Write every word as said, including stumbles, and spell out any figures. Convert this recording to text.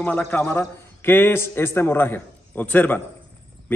A la cámara, ¿qué es esta hemorragia? Observan.